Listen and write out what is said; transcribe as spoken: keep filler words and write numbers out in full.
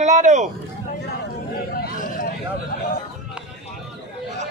Lado.